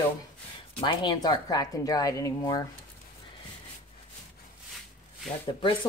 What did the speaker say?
My hands aren't cracked and dried anymore. Got the bristle.